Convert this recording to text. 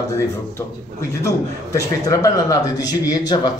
Di frutto. Quindi tu ti aspetti una bella annata di ciliegia fatta.